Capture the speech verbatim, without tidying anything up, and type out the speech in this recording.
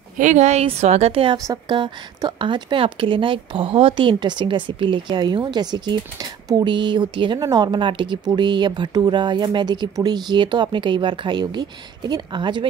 Hey guys, स्वागत है आप सबका। तो आज मैं आपके लिए ना एक बहुत ही इंटरेस्टिंग रेसिपी लेके आई हूँ। जैसे कि पूड़ी होती है जो ना, नॉर्मल आटे की पूड़ी या भटूरा या मैदे की पूड़ी, ये तो आपने कई बार खाई होगी, लेकिन आज मैं।